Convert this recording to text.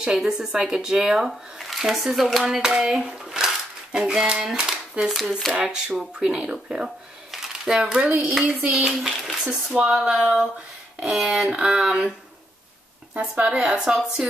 This is like a gel. This is a one a day. And then this is the actual prenatal pill. They're really easy to swallow, and that's about it. I talked to